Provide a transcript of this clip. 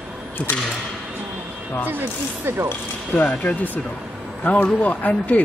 就回去了，是吧？这是第四轴。对，这是第四轴。然后如果按这。